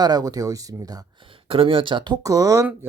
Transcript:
라고 되어 있습니다. 그러면 자, 토큰.